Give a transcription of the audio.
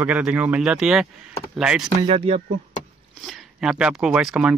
वगैरह देखने को मिल जाती है, लाइट्स मिल जाती है आपको। यहाँ पे आपको वॉइस कमांड।